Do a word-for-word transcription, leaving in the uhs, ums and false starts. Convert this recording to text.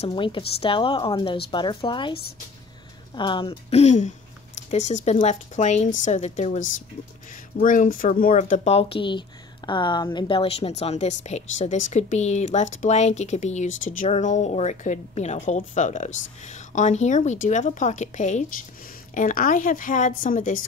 Some Wink of Stella on those butterflies. Um, this has been left plain so that there was room for more of the bulky um, embellishments on this page. So this could be left blank, it could be used to journal, or it could, you know, hold photos. On here we do have a pocket page, and I have had some of this